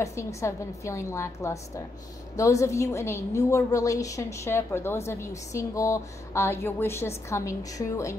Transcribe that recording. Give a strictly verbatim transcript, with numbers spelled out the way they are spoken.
Things have been feeling lackluster. Those of you in a newer relationship or those of you single, uh, your wishes coming true and